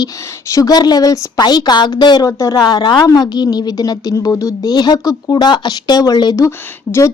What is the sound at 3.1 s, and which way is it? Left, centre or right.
A woman's voice, left.